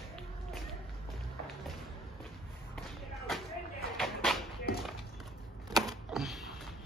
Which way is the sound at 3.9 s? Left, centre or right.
Centre.